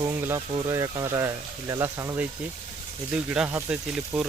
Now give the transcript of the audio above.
ಹೋಗಂಗಿಲ್ಲ ಪೂರ, ಯಾಕಂದ್ರೆ ಇಲ್ಲೆಲ್ಲ ಸಣ್ಣದೈತಿ. ಇದು ಗಿಡ ಹತ್ತೈತಿ ಇಲ್ಲಿ ಪೂರ.